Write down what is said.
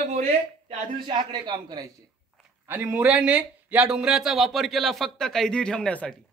मोरे ते आदिलशहाकडे काम करायचे आणि मोऱ्यांनी या डोंगराचा वापर केला फक्त कैदी ठेवण्यासाठी.